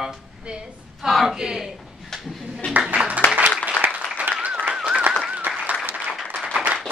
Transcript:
This pocket.